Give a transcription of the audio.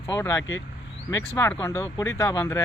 Powder ಹಾಕಿ mix ಮಾಡಿಕೊಂಡು ಕುಡಿತಾ ಬಂದರೆ.